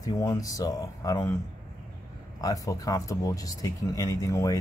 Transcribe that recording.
Ones, so I feel comfortable just taking anything away.